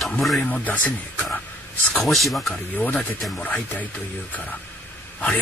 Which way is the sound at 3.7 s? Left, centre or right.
Left.